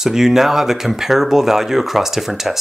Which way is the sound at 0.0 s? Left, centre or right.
Centre.